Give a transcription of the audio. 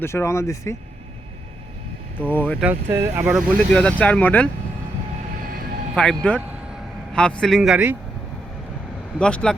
উদ্দেশ্যে রওনা দিচ্ছি। তো এটা হচ্ছে আবারও বলি 2004 মডেল, 5 ডোর হাফ সিলিং গাড়ি, 10 লাখ।